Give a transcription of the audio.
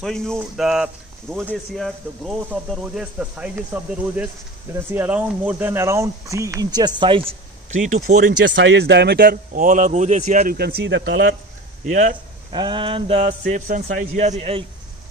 Showing you the roses here, the growth of the roses, the sizes of the roses. You can see around more than around 3 inches size, 3 to 4 inches size diameter. All are roses here. You can see the color here and the shapes and size here.